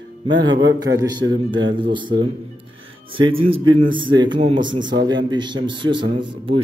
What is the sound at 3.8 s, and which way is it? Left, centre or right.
A man's voice, centre.